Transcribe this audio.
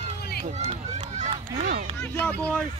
No. Good job, boys.